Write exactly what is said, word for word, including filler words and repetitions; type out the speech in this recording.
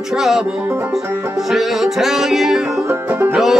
Troubles. She'll tell you no.